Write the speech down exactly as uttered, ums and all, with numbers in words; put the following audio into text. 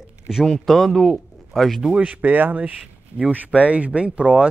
Juntando as duas pernas e os pés bem próximos.